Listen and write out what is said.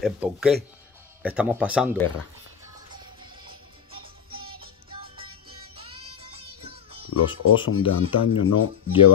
El por qué estamos pasando guerra. Los Osom de antaño no llevaban.